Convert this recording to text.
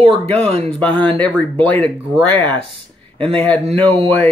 Four guns behind every blade of grass, and they had no way